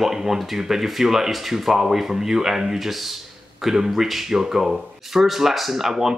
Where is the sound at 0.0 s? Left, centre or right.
Centre.